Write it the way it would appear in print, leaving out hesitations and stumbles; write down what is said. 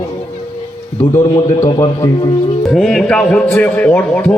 দুটোর মধ্যে তফাৎ কি? হোমটা হচ্ছে অর্ধ।